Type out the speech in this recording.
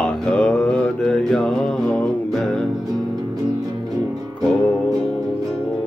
I heard a young man call.